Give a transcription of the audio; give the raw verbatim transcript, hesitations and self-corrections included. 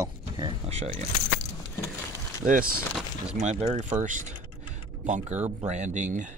Here, I'll show you. This is my very first bunker branding.